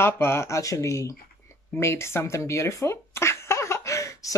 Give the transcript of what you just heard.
Papa actually made something beautiful. So.